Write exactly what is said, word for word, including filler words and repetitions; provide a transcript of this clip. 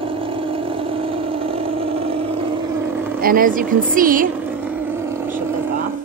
And as you can see, shut this off.